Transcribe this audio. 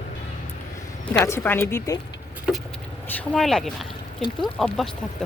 গাছে পানি দিতে সময় লাগে না, কিন্তু অভ্যাস থাকতে।